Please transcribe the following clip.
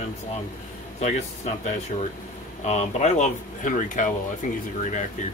Minutes long, so I guess it's not that short. But I love Henry Cavill. I think he's a great actor.